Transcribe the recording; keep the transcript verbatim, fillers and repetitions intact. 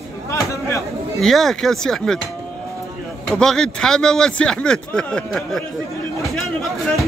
ياك سي أحمد باغي تحامى سي أحمد.